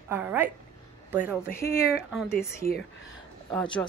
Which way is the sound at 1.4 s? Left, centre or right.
Centre.